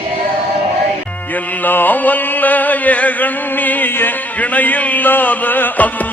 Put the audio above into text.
எல்லாம் வல்ல ஏகண்ணிய இணையில்லாத.